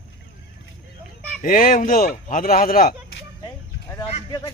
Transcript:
এ হুন্দো হাদরা হাদরা।